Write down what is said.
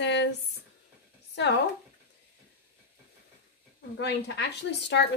So I'm going to actually start with